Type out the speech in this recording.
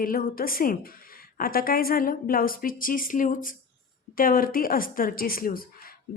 होतं सेम. आता काय झालं, ब्लाऊज पीसची स्लीव्ज, त्यावरती अस्तरची स्लीव्ज.